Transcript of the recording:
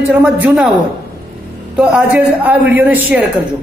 ચેનલમાં જૂના હોય તો આજે જ આ વિડીયોને શેર કરજો.